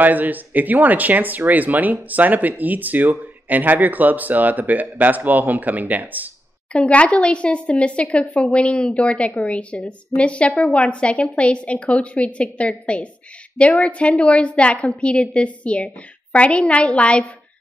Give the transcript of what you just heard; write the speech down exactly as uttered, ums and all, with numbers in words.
Advisors, if you want a chance to raise money, sign up in E two and have your club sell at the ba- basketball homecoming dance. Congratulations to Mister Cook for winning door decorations. Miz Shepherd won second place and Coach Reed took third place. There were ten doors that competed this year. Friday Night Live.